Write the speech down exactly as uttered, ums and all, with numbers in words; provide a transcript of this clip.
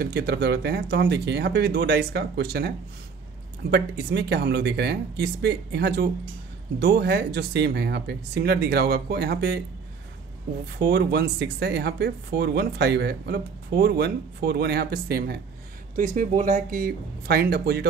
की तरफ बढ़ते हैं। तो हम देखिए यहाँ पे भी दो डाइस का क्वेश्चन है, बट इसमें क्या हम लोग देख रहे हैं कि इस पर यहाँ जो दो है जो सेम है, यहाँ पे सिमिलर दिख रहा होगा आपको, यहाँ पे four one six है, यहाँ पे four one five है, मतलब four one four one यहाँ पे सेम है। तो इसमें बोल रहा है कि फाइंड अपोजिट।